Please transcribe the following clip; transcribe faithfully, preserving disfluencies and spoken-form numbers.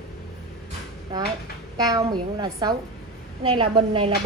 Đấy, cao miệng là sáu. Này là bình này là.